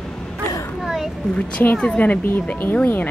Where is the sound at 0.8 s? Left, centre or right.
Centre.